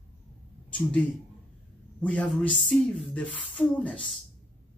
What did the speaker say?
Today, we have received the fullness.